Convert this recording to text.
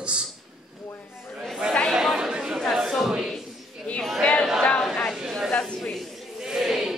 When Simon Peter saw it, he fell down at Jesus' feet, saying,